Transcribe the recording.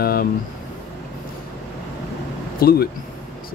fluid.